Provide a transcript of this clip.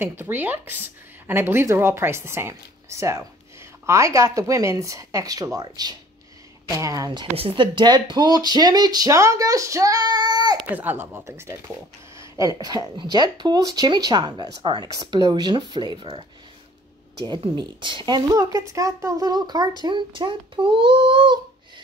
Think 3X, and I believe they're all priced the same. So I got the women's extra large. And this is the Deadpool Chimichanga shirt, because I love all things Deadpool. And Deadpool's chimichangas are an explosion of flavor. Dead meat. And look, it's got the little cartoon Deadpool.